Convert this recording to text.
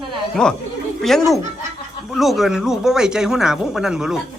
บ่เป็นหยังลูก ลูกเอิ้นลูกบ่ไว้ใจหัวหน้าวงปานนั้นบ่ลูก